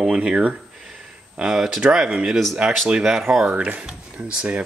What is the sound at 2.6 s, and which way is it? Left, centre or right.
Cutlery, right.